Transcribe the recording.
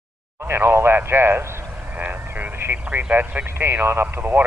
And all that jazz. And through the Sheep Creek at 16 on up to the water.